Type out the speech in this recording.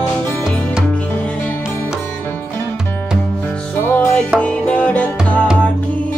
Aching. So I give her the car key.